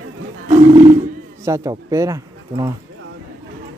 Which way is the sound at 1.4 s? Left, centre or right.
Centre.